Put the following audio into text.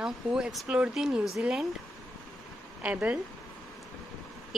Now, who explored the New Zealand? Abel.